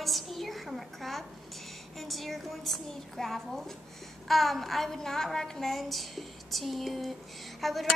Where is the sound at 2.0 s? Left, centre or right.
Centre.